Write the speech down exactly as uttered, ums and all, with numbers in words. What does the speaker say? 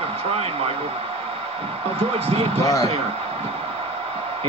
I'm trying, Michael. Avoids the impact Bye. there.